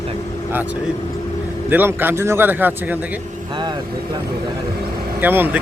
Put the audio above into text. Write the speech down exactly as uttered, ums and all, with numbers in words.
আচ্ছা, এই দেখলাম কাঞ্চনজঙ্ঘা দেখা যাচ্ছে এখান থেকে। হ্যাঁ, দেখলাম তো, দেখা যাচ্ছে। কেমন?